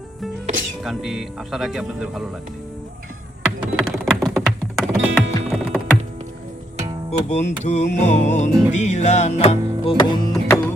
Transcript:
গানটি আশা রাখি আপনাদের ভালো লাগবে। ও বন্ধু মন দিলা না, ও বন্ধু।